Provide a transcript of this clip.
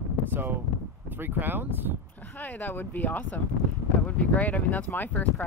So, 3 crowns? Hi, that would be awesome. That would be great. I mean, that's my first crown.